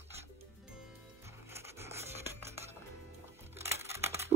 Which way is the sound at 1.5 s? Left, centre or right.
Centre.